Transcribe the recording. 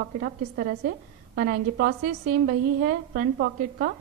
Pocket आप किस तरह से बनाएंगे। प्रोसेस सेम वही है फ्रंट पॉकेट का।